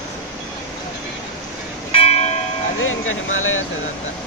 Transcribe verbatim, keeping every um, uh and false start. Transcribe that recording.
అదే ఇంకా హిమాలయాస్ అదంతా.